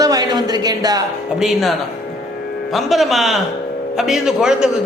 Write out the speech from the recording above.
வாங்கிட்டு வந்திருக்கேன்டா அப்படின்னா. பம்பரமா அப்படின்னு இந்த குழந்தை.